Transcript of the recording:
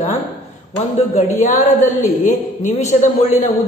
ಒಂದು ಗಡಿಯಾರದಲ್ಲಿ ನಿಮಿಷದ ಮುಳ್ಳಿನ